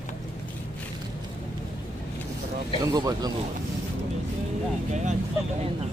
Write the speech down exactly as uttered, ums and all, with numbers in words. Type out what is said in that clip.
Tunggu bos, tunggu bos.